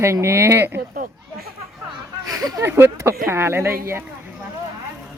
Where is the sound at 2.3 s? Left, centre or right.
Right.